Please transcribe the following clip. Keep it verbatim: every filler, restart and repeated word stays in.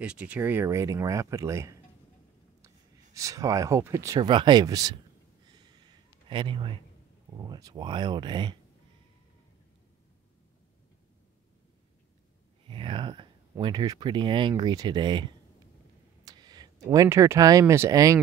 is deteriorating rapidly. So I hope it survives. Anyway, oh, it's wild, eh? Yeah, winter's pretty angry today. Winter time is angry.